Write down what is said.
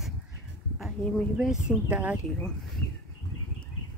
Ahí mi vecindario.